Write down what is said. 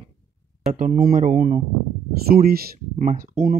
Dato número 1. Zurich más 1.